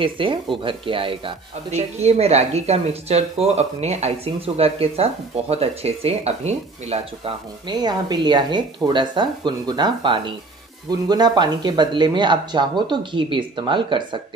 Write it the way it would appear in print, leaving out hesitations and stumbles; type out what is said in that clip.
से उभर के आएगा। अब देखिए मैं रागी का मिक्सचर को अपने आइसिंग शुगर के साथ बहुत अच्छे से अभी मिला चुका हूँ। मैं यहाँ पे लिया है थोड़ा सा गुनगुना पानी। गुनगुना पानी के बदले में आप चाहो तो घी भी इस्तेमाल कर सकते।